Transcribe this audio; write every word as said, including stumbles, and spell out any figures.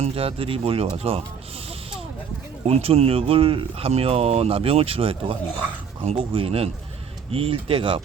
환자들이 몰려와서 온천욕을 하며 나병을 치료했다고 합니다. 광복 후에는 이 일대가